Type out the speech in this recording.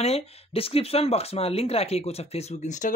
भने डिस्क्रिप्सन बक्समा लिङ्क राखिएको छ फेसबुक, इन्स्टाग्राम।